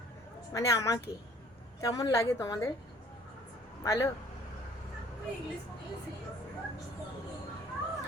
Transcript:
মানে আমাকে কেমন লাগে তোমাদের? ভালো?